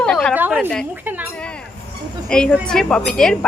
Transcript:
খারাপ করে দেয়। এই হচ্ছে পপিদের।